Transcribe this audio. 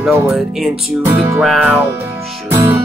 Lowered into the ground. You should.